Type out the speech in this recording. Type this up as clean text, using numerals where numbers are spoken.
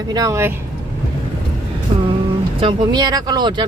พี่น้องเอ้ย จอมผัวเมียแล้วก็โหลดจะ